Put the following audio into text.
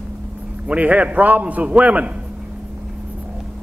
When he had problems with women.